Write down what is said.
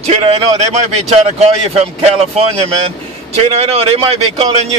390, they might be trying to call you from California, man. 390, they might be calling you.